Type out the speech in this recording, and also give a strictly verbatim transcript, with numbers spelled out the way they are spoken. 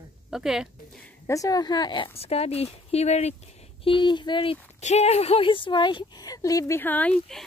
Okay. That's how Scotty, he very he very care for his wife leave behind.